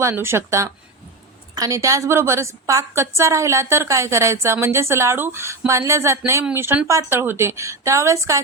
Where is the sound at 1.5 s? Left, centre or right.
Right.